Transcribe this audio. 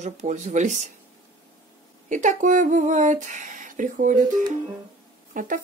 Уже пользовались. И такое бывает, приходит. А так.